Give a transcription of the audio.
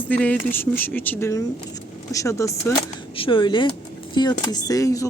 Liraya düşmüş 3 dilim Kuşadası şöyle, fiyatı ise.